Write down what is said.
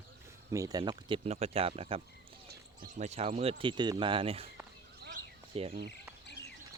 มีแต่นกกระจิบนกกระจาบนะครับ เมื่อเช้ามืดที่ตื่นมาเนี่ย เสียง